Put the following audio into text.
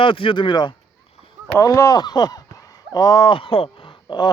Atıyordu Mira. Allah. Ah.